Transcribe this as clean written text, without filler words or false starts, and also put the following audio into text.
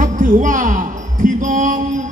ถือว่าพี่น้อง